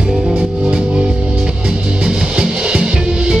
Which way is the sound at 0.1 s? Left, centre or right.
Centre.